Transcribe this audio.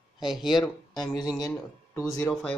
Here I am using an 205